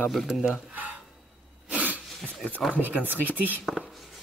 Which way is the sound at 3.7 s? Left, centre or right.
Centre.